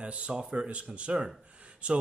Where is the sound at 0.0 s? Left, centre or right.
Right.